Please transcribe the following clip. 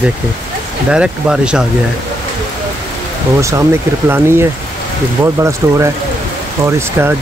देखें डायरेक्ट बारिश आ गया है। और सामने कृपलानी है, एक बहुत बड़ा स्टोर है और इसका